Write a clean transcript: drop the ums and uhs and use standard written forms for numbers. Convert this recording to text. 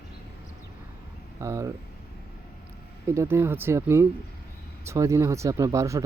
আর এটাতে হচ্ছে আপনি 6 দিনে হচ্ছে আপনার 1200।